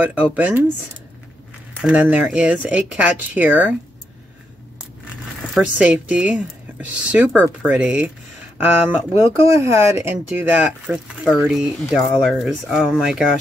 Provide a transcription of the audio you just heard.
It opens, and then there is a catch here for safety. Super pretty. We'll go ahead and do that for $30. Oh my gosh.